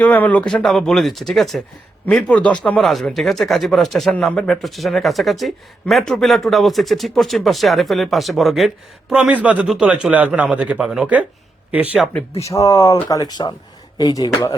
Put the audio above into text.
আমার লোকেশনটা আবার বলে দিচ্ছি, ঠিক আছে? মিরপুর 10 নম্বর আসবেন, ঠিক আছে? কাজীপাড়া স্টেশন নামবেন, মেট্রো স্টেশনের কাছাকাছি, মেট্রো পিলার 266 এর ঠিক পশ্চিম পাশে, RFL এর পাশে বড় গেট, প্রমিস বাজার দোতলায় চলে আসবেন, আমাদেরকে পাবেন। ওকে, এসে আপনি বিশাল কালেকশন, এই যে এগুলো।